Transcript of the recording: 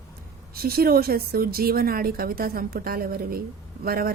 శిశిరోషస్సు, జీవనాడి కవితా సంపుటాలు ఎవరివి? వరవర.